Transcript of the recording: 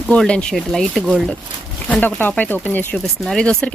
Golden shade, light gold. అంటే ఒక top అయితే ఓపెన్ చేసి చూపిస్తున్నారు. ఇది వచ్చరికి.